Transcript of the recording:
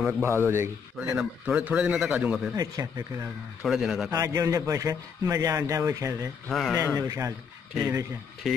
رونق بحال ہو جائے گی۔ تھوڑے دناں تک آ جاؤں گا فیر۔ اچھا، فیر کرا۔ تھوڑے دناں تک۔ اج اوہدے پچھ، مزہ آندا پچھ لے۔ ہاں، ہاں۔ میں پچھ لے۔ ٹھیک۔ ٹھیک۔